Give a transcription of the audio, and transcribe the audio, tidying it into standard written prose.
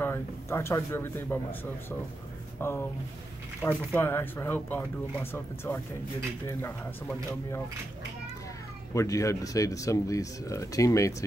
I try to do everything by myself. So right before I ask for help, I'll do it myself until I can't get it. Then I'll have somebody help me out. What did you have to say to some of these teammates of